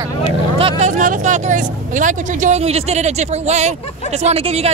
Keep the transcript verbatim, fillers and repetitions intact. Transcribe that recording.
Fuck those motherfuckers. We like what you're doing. We just did it a different way. Just want to give you guys.